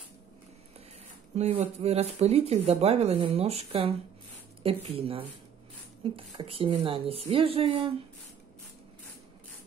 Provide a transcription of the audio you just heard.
Ну и вот в распылитель добавила немножко эпина. Ну, так как семена не свежие.